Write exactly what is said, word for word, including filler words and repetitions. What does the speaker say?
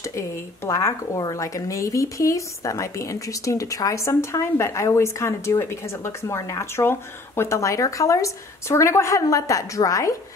A black or like a navy piece. That might be interesting to try sometime, but I always kind of do it because it looks more natural with the lighter colors. So we're gonna go ahead and let that dry.